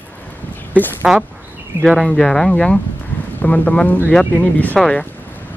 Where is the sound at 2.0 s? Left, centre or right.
Centre.